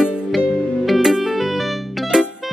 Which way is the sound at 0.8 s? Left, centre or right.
Centre.